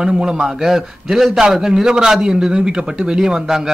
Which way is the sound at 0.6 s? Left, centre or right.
Centre.